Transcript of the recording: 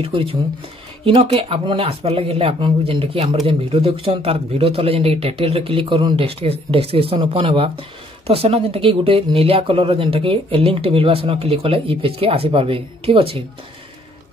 କରିଛୁଁ। ଇନକେ ଆପଣମାନେ ଆସବାର୍ ଲାଗି ହେଲେ ଆପଣଙ୍କୁ ଯେନ୍ଟାକି ଆମର ଯେନ୍ ଭିଡ଼ିଓ ଦେଖୁଛନ୍, ତାର ଭିଡ଼ିଓ ତଲେ ଯେନ୍ଟାକି ଟାଇଟେଲରେ କ୍ଲିକ୍ କରୁନ୍, ଡେସ୍କ୍ରିପସନ୍ ଓପନ୍ ହେବା। ତ ସେନ ଯେନ୍ଟାକି ଗୁଟେ ନୀଲିଆ କଲର୍ର ଯେନ୍ଟାକି ଲିଙ୍କଟେ ମିଲବା, ସେନ କ୍ଲିକ୍ କଲେ ଇ ପେଜ୍କେ ଆସିପାରବେ, ଠିକ୍ ଅଛି।